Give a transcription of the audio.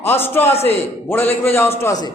88। বোর্ডে লিখবে যে 88।